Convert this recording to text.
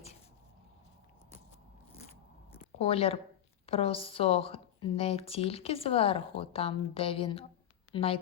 Колір просох не тільки зверху, там, де він.